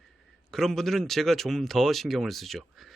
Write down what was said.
그런 분들은 제가 좀 더 신경을 쓰죠.